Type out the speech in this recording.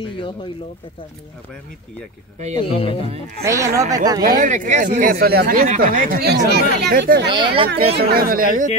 Yo soy López también. Ah, pues es mi tía quizás. Pelle López también. Pelle López también. ¿Qué queso le has visto? El queso bueno le has visto.